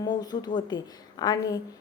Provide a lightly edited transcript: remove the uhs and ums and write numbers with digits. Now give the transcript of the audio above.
मऊसूत होते आणि.